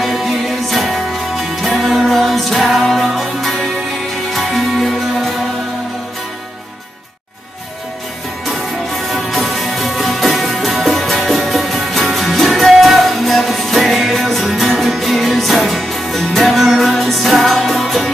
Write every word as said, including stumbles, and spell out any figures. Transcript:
Gives up, it never runs out on me. Your love. Your love never fails, it never gives up, it never runs out on